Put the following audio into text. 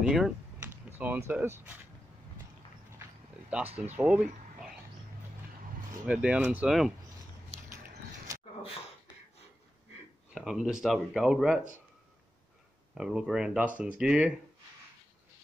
Hearing, the sign says. There's Dustin's 4B. We'll head down and see them. So I'm just up at Gold Rats. Have a look around Dustin's gear.